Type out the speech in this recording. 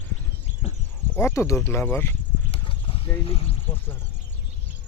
অত দূর না আবার।